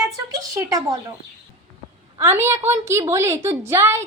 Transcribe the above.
গেছো কি সেটা বলো। আমি এখন কি বলি, তুই যাই।